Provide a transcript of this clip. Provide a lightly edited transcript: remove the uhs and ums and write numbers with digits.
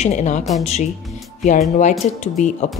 In our country, we are invited to be a